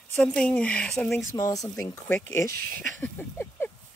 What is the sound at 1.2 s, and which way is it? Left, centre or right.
Speech, left.